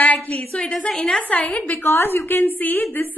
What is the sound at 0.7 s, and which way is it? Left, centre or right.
Speech, centre.